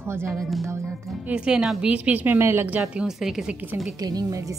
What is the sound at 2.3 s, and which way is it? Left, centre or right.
Speech, right.